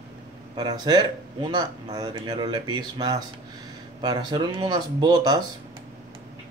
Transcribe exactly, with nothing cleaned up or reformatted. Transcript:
Para hacer una... Madre mía, los lepismas. Para hacer unas botas.